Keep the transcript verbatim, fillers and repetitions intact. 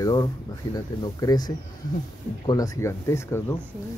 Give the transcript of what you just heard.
Imagínate, no crece, con colas gigantescas, ¿no? Sí.